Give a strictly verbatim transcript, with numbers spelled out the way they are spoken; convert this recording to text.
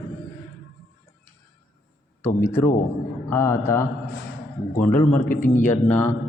તો મિત્રો, આ હતા ગોંડલ માર્કેટિંગ યાર્ડના.